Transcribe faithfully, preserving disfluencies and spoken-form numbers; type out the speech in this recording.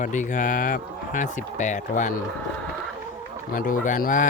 วัสดีครับ ห้าสิบแปด วัน มาดูกันว่า